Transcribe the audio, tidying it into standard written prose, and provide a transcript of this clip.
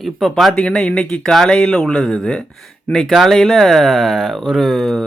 இப்போ பார்த்தீங்கன்னா இன்றைக்கி காலையில் உள்ளது இது. இன்றைக்கி காலையில் ஒரு